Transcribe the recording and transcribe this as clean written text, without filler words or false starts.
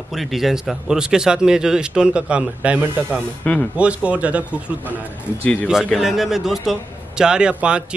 पूरी डिजाइन का, और उसके साथ में जो स्टोन का काम है, डायमंड का काम है, वो इसको और ज़्यादा खूबसूरत बना रहा है। जी जी, किसी भी लहंगे में दोस्तों 4 या 5।